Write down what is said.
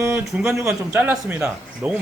중간중간 좀 잘랐습니다. 너무.